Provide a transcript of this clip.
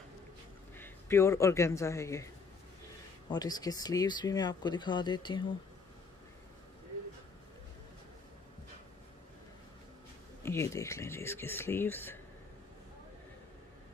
Pure organza है ये। और इसके स्लीव्स भी मैं आपको दिखा देती हूँ, ये देख लीजिए इसके स्लीव्स।